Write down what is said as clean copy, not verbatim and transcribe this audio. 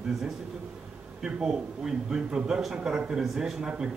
This institute, people doing production, characterization, application.